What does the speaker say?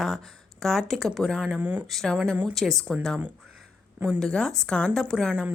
కార్తీక పురాణము శ్రవణము చేసుకుందాము. ముందుగా స్కాంద పురాణం.